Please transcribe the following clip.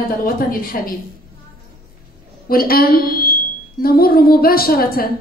هذا الوطن الحبيب. والآن نمر مباشرة.